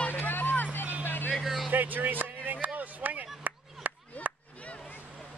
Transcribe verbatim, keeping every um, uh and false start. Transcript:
Okay, Teresa, anything close, swing it.